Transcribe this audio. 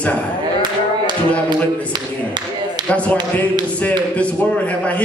Inside. Do I have a witness in here? That's why David said, this word have I